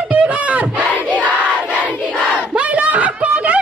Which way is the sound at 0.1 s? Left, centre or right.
Right.